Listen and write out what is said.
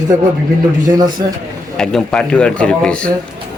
দেখবো বিভিন্ন ডিজাইন আছে, একদম party wear three piece.